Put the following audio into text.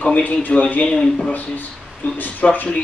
Committing to a genuine process to structurally